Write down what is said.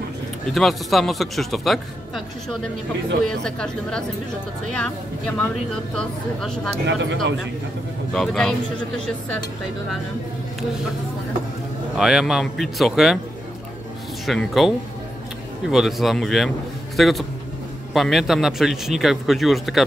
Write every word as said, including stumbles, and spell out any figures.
I ty masz to samo co Krzysztof, tak? Tak, Krzysiu ode mnie papuguje za każdym razem, bierze to, co ja. Ja mam risotto z warzywami, Na to bardzo dobre. wychodzi. Na to wychodzi. Dobra. Wydaje mi się, że też jest ser tutaj dodany, bo jest bardzo słone. A ja mam pizzochę z szynką i wodę, co zamówiłem. Z tego, co pamiętam, na przelicznikach wychodziło, że taka